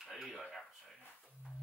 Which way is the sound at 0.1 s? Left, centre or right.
Centre.